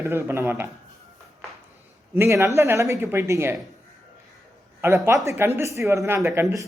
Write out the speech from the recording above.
கெடுதல் பண்ண மாட்டான். நீங்கள் நல்ல நிலைமைக்கு போயிட்டீங்க, அதை பார்த்து கண்திஷ்டி வருதுன்னா அந்த கண்